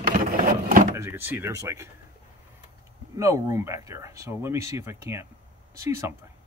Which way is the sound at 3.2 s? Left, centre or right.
Centre.